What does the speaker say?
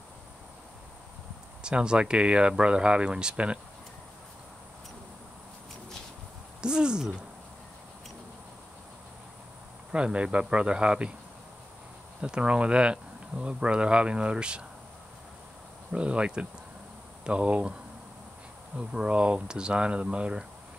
Sounds like a Brother Hobby when you spin it. Probably made by Brother Hobby. Nothing wrong with that. I love Brother Hobby motors. Really like the whole overall design of the motor.